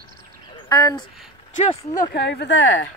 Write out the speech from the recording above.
And just look over there.